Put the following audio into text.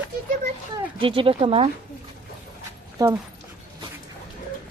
ಜಿಜ್ಜಿ ಬೇಕಮ್ಮ, ತಮ್ಮ.